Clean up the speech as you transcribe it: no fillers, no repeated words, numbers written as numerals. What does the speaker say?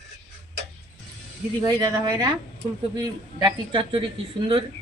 দিদিভাই দাদাভাইরা, ফুলকপি ডাঁটি চচ্চড়ি কি সুন্দর।